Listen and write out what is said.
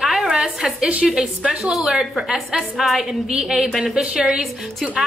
IRS has issued a special alert for SSI and VA beneficiaries to